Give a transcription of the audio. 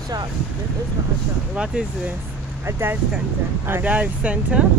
Shop. This is not a shop. What is this? A dive center. A dive center?